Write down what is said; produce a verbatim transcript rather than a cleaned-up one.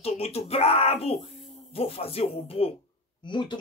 Tô muito brabo! Vou fazer um robô muito